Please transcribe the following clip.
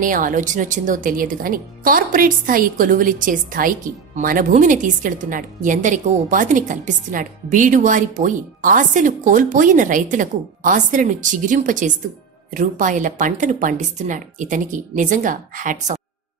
ఆలోచన వచ్చిందో తెలియదు గాని కార్పొరేట్ స్థాయి కొలువులిచ్చే స్థాయికి మన భూమిని తీసుకెళ్తున్నాడు. ఎందరికో ఉపాధిని కల్పిస్తున్నాడు. బీడువారిపోయి ఆశలు కోల్పోయిన రైతులకు ఆశలను చిగిరింపచేస్తూ రూపాయల పంటను పండిస్తున్నాడు. ఇతనికి నిజంగా హ్యాట్స్ ఆఫ్.